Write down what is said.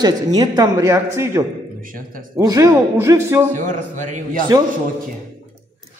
Нет, там реакция идет. Ну, сейчас. Уже все. Все растворилось. Все? Я в шоке.